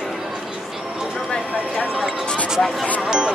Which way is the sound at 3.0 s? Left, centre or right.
Centre.